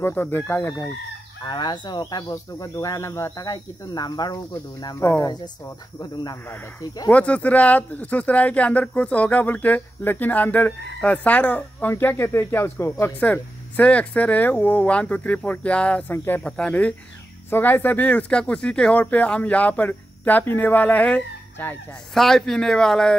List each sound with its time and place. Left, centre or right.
0.0 s speech: left
1.4 s speech: left
3.4 s speech: left
7.1 s speech: centre
13.0 s speech: centre
22.1 s speech: centre